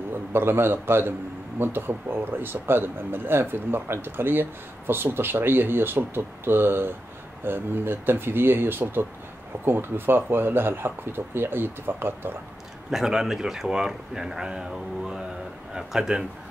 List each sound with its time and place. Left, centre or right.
0.3 s speech: right
12.9 s speech: centre